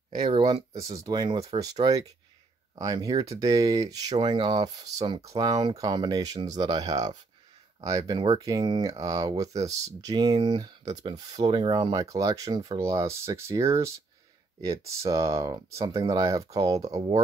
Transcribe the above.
Hey everyone, this is Dwayne with First Strike. I'm here today showing off some clown combinations that I have. I've been working with this gene that's been floating around my collection for the last 6 years. It's something that I have called a war.